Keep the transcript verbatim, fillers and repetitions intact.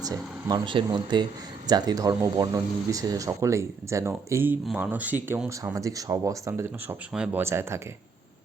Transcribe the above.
মানুষের মধ্যে জাতি, ধর্ম, বর্ণ নির্বিশেষে সকলেই যেন এই মানসিক এবং সামাজিক সহাবস্থানটা যেন সবসময় বজায় থাকে।